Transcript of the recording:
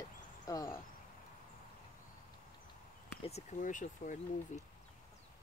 It's a commercial for a movie.